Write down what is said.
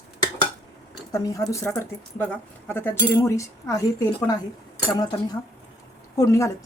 आता मी हा दुसरा करते. बघा, आता त्यात जिरे मोहरी आहे, तेल पण आहे, त्यामुळे आता मी हा फोडणी घालत.